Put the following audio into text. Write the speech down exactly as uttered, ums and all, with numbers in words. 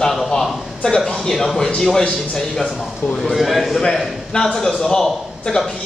大的话，这个 P 点的轨迹会形成一个什么？椭圆，对不对？那这个时候，这个 P。